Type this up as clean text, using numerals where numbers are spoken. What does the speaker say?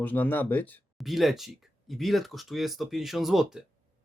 Można nabyć bilecik. I bilet kosztuje 150 zł.